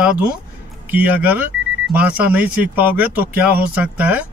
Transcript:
दूं कि अगर भाषा नहीं सीख पाओगे तो क्या हो सकता है।